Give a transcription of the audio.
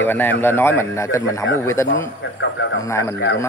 Anh em lên nói mình kênh mình không có uy tín. Hôm nay mình cũng nói.